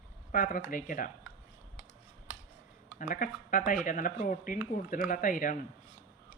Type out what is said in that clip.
പാത്രത്തിലേക്ക് ഇടാം. നല്ല കട്ട തൈര്, നല്ല പ്രോട്ടീൻ കൂടുതലുള്ള തൈരാണ്.